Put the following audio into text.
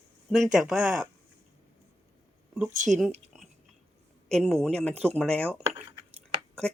เนื่องจากว่า ลูกชิ้น เอ็นหมูเนี่ยมันสุกมาแล้ว